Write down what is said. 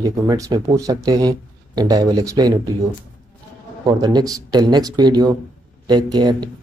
ये कमेंट्स में पूछ सकते हैं and I will explain it to you. For the next till next video, take care.